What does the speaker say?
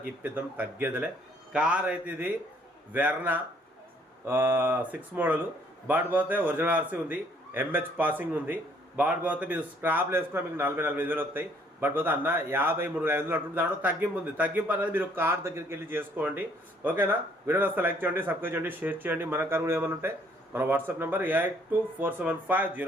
ఇప్పిద్దాం, తగ్గేదిలే. Car అయితే ఇది Verna 6 model. But పోతే ఒరిజినల్ ఆర్సీ ఉంది, ఎంహెచ్ పాసింగ్ ఉంది. బట్ పోతే మీరు స్క్రాప్లు వేసుకున్నా మీకు 40-45 వేలు వస్తాయి. బట్ పోతే అన్న 53,500 అంటుంది, దాంట్లో తగ్గింపు ఉంది. తగ్గింపు అనేది మీరు కార్ దగ్గరికి వెళ్ళి చేసుకోండి, ఓకేనా? వీడియో నచ్చితే లైక్ చేయండి, సబ్స్క్రైబ్ చేయండి, షేర్ చేయండి. మన కార్ కూడా ఏమైనా ఉంటే మన వాట్సాప్ నెంబర్ 824750.